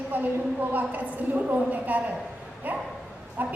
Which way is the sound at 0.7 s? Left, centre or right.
Right.